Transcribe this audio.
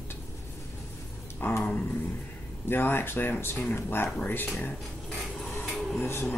Y'all actually haven't seen a lap race yet. This is